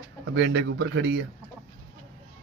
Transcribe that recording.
अभी अंडे के ऊपर खड़ी है।